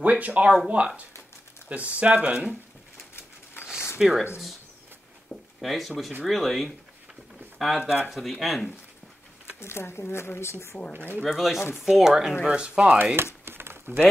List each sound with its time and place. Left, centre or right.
0.0 s speech: right
3.6 s a sound: left
4.0 s speech: centre
5.3 s a sound: centre
6.2 s speech: centre
9.6 s speech: left
10.9 s speech: right
11.2 s speech: centre
12.4 s speech: right
13.0 s a sound: right